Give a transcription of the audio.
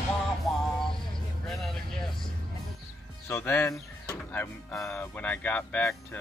Ran out of gas. So then, when I got back to